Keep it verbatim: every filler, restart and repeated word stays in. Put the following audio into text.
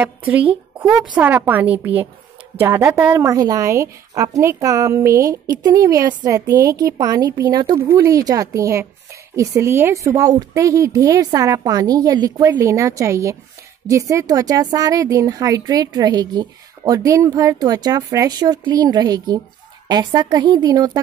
Step three, खूब सारा पानी पिए। ज़्यादातर महिलाएं अपने काम में इतनी व्यस्त रहती हैं कि पानी पीना तो भूल ही जाती हैं। इसलिए सुबह उठते ही ढेर सारा पानी या लिक्विड लेना चाहिए, जिससे त्वचा सारे दिन हाइड्रेट रहेगी और दिन भर त्वचा फ्रेश और क्लीन रहेगी। ऐसा कई दिनों तक।